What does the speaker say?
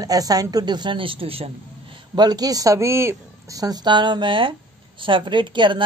Assign to different institution, बल्कि सभी संस्थानों में सेपरेट करना।